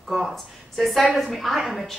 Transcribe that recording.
God's. So say with me, I am a